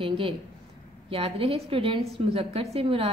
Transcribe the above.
याद रहे स्टूडेंट्स, मुज़क्कर से मुराद।